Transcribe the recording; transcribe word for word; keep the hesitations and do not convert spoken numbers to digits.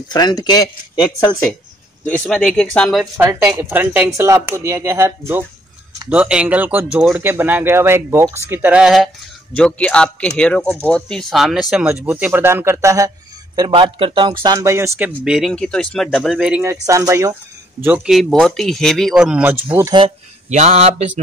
Front के axle से। तो इसमें देखिए किसान भाई, front front axle आपको दिया गया है, दो दो एंगल को जोड़ के बनाया गया हुआ एक बॉक्स की तरह है, जो कि आपके हेरो को बहुत ही सामने से मजबूती प्रदान करता है। फिर बात करता हूँ किसान भाइयों इसके बेरिंग की, तो इसमें डबल बेरिंग है किसान भाइयों, जो कि बहुत ही हेवी और मजबूत है। यहाँ आप इस।